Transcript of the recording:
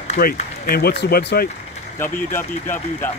Great. And what's the website? www.